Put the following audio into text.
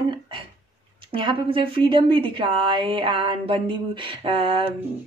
यहाँ पे मुझे फ्रीडम भी दिख रहा है एंड बंदी।